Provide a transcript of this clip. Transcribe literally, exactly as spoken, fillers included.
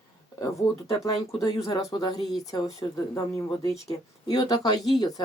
Е, Воду тепленьку даю, зараз вода гріється, ось сюди дам їм водички. І отака їй, оце.